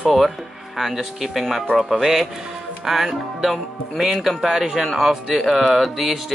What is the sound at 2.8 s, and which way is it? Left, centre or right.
Speech, centre.